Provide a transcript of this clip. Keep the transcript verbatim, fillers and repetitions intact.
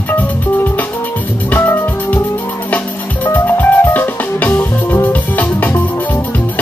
(no speech)